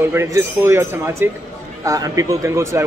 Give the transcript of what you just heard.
Already, this is fully automatic, and people can go to that.